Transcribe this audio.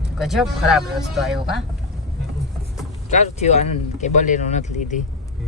ગજબ ખરાબ રસ્તો આવ્યો કા. સારું થયું આનંદ કે બલેરો નથી લીધી.